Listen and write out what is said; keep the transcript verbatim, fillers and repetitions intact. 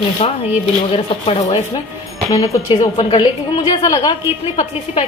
का ये बिल वगैरह सब पड़ा हुआ है इसमें। मैंने कुछ चीज़ें ओपन कर ली क्योंकि मुझे ऐसा लगा कि इतनी पतली सी।